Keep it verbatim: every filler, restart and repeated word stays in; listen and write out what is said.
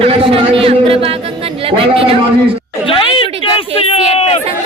రాష్ట్రాన్ని అగ్రభాగంగా నిలబెట్టిన నాయకుడిగా కేసీఆర్ ప్రసంగాలు.